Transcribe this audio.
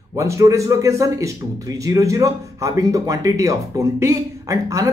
One storage location is 2300 having the quantity of 20 and another